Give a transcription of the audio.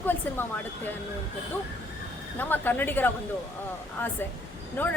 Cinema ಮಾಡುತ್ತೆ ಅನ್ನುವಂಥದ್ದು ನಮ್ಮ ಕನ್ನಡಿಗರ ಒಂದು ಆಸೆ. ನೋಡೋಣ.